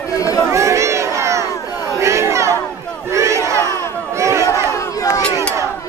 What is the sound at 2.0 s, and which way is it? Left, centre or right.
Crowd, right.